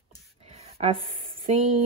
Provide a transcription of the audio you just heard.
I seen